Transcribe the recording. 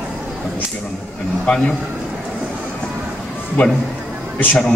La pusieron en un paño. Bueno, echaron.